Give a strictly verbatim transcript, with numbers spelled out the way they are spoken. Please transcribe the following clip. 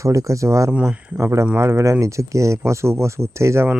થોડીક જ વારમાં આપણે માળવેલાની જગ્યાએ પહોંચવું પહોંચવું થઈ જવાના.